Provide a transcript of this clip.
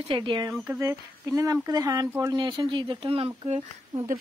ചെടിയാണ്. നമുക്കിത് പിന്നെ നമുക്കിത് ഹാൻഡ് പോളിനേഷൻ ചെയ്തിട്ടും നമുക്ക് ഇത്.